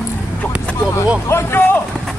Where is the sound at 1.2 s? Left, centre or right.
Left.